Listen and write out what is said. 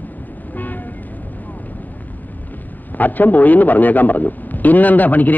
അച്ഛൻ പോയി എന്ന് പറഞ്ഞേക്കാൻ പറഞ്ഞു. ഇന്നെന്താ പണിക്കരെ?